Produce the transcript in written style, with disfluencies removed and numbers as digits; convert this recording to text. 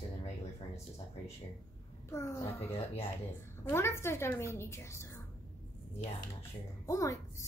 Than regular furnaces, I'm pretty sure. Bro. Did I pick it up? Yeah, I did. I wonder if there's gonna be a new chest though. Yeah, I'm not sure. Oh my.